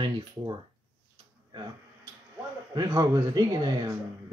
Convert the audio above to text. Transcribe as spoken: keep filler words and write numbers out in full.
Ninety-four. Yeah. Wonderful.